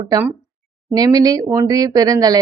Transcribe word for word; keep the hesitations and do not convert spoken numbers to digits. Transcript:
கூட்டம் நெமிலி ஒன்றிய பெருந்தலைவர்.